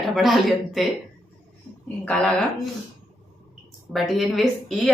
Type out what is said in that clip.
పడాలి అంతే ఇంకా అలాగా. బట్ ఎనీవేస్ ఈ